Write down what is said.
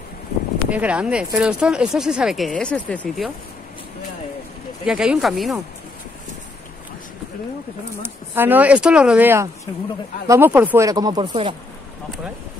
Es grande, pero esto se sabe qué es, este sitio. Y aquí hay un camino. Creo que suena más. Ah, no, esto lo rodea. Seguro que... Vamos por fuera, como por fuera. ¿Vamos por ahí?